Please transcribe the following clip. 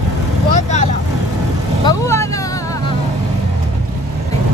बहुत आला, बहुत आला।